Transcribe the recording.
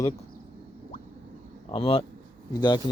Ama bir dahakine.